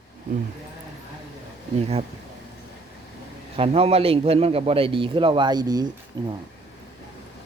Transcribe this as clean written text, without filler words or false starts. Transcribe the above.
นี่ครับ คันเฮามาเร่งเพิ่นมันก็บ่ได้ดีคือลาวว่าอีหลีพี่น้อง